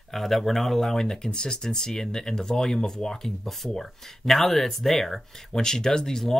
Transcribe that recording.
That we're not allowing the consistency and the volume of walking before. Now that it's there, when she does these long